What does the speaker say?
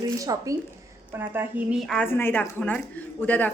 Shopping पण आता ही मी आज नाही दाखवणार, उद्या.